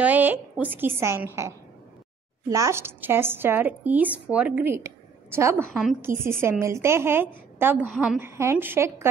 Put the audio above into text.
तो ये उसकी साइन है। Last gesture is for greet. जब हम किसी से मिलते हैं तब हम हैंडशेक।